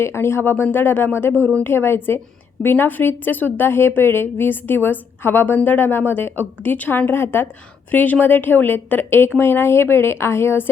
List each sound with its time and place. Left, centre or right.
0.0 s a woman's voice: left